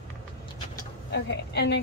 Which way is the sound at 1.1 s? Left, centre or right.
Left.